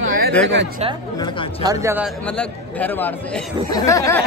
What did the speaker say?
देखो अच्छा है लड़का, अच्छा हर जगह मतलब घर बाहर से।